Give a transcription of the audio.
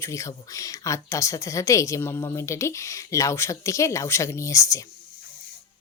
কচুরি খাবো। আর তার সাথে সাথে এই যে মাম্মামের ড্যাডি লাউ শাক থেকে লাউ শাক নিয়ে এসছে।